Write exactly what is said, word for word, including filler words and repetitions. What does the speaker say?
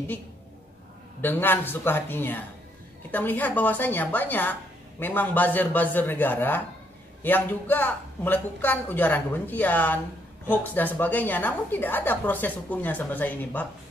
Dengan sesuka hatinya. Kita melihat bahwasanya banyak memang buzzer-buzzer negara yang juga melakukan ujaran kebencian, hoax dan sebagainya, namun tidak ada proses hukumnya sampai saat ini.